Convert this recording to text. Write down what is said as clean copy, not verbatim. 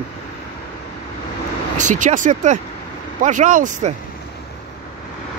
Сейчас это, пожалуйста.